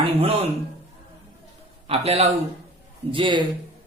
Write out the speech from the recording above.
आणि म्हणून आपल्याला जे